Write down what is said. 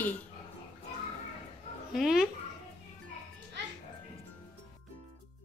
হুম।